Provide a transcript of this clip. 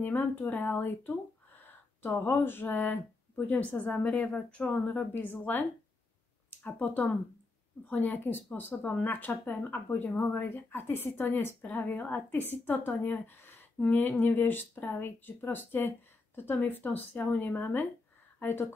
Nemám tú realitu toho, že budem sa zameriavať, čo on robí zle a potom ho nejakým spôsobom načapem a budem hovoriť, a ty si to nespravil, a ty si toto nevieš spraviť. Že proste toto my v tom vzťahu nemáme a je to